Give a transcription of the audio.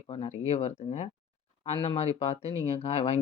இப்போ நிறைய வருதுங்க. அந்த மாதிரி பார்த்து நீங்கள் காய் வாங்கி.